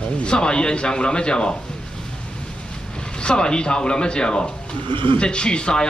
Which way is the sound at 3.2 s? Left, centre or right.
Left.